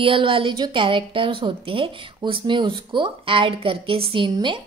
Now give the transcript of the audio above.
Real वाले जो characters होते हैं उसमें उसको ऐड करके सीन में।